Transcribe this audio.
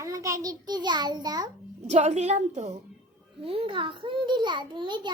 আমাকে আগে একটু জল দাও। জল দিলাম তো। কখন দিলা তুমি?